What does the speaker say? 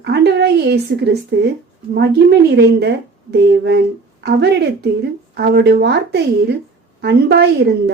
ஆண்டவராகிய இயேசு கிறிஸ்து மகிமை நிறைந்த தேவன். அவரிடத்தில் அவருடைய வார்த்தையில் அன்பாயிருந்தால்.